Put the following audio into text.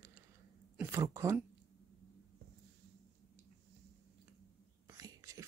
نفركهم. شايفين؟